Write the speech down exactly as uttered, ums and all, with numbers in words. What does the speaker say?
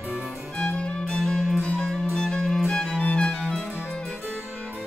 (no speech)